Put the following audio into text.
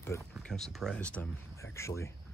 But I'm kind of surprised I'm actually